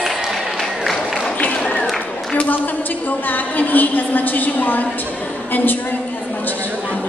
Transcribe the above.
Okay. You're welcome to go back and eat as much as you want and drink as much as you want.